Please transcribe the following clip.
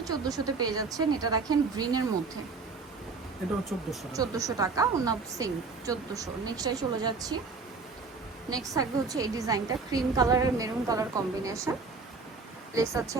1400-তে পেয়ে যাচ্ছেন। এটা দেখেন গ্রিনের মধ্যে। এটাও 1400 টাকা। 1400 টাকা, ওনা সেম 1400। নেক্সটটাই চলে যাচ্ছি। নেক্সট থাকবে হচ্ছে এই ডিজাইনটা, ক্রিম কালারের maroon colour combination, less আছে।